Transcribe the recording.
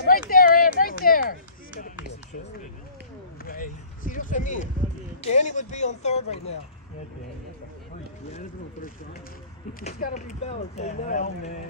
Right there, Ed, right there. See, that's what I mean. Danny would be on third right now. He's got to rebel and say no.